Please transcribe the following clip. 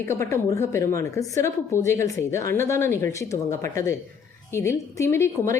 வைக்கப்பட்ட முருகப்பெருமானுக்கு சிறப்பு பூஜைகள் செய்து அன்னதான நிகழ்ச்சி துவங்கப்பட்டது. இதில் திமிரி குமர.